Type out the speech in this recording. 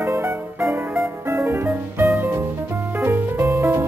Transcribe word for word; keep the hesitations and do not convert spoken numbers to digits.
(no speech)